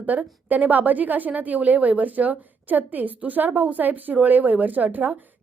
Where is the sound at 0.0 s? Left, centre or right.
Right.